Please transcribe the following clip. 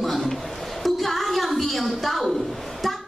Humano. Porque a área ambiental está.